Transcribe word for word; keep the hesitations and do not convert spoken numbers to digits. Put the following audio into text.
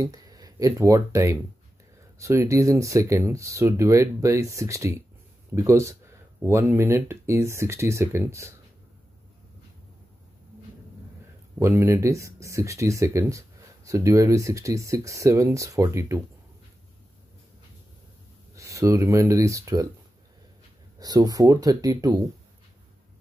At what time? So it is in seconds, so divide by sixty, because one minute is sixty seconds. one minute is sixty seconds. So divide by sixty, six sevens forty-two. So remainder is twelve. So four thirty-two.